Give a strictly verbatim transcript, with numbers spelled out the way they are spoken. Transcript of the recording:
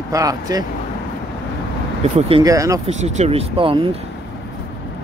Party. If we can get an officer to respond.